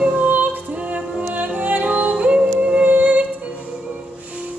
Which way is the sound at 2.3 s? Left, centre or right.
Right.